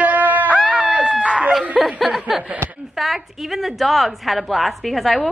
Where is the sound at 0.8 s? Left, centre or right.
Right.